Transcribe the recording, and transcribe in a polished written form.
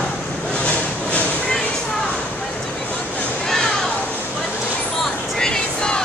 What do we want them? Now! What do we want? Pretty socks!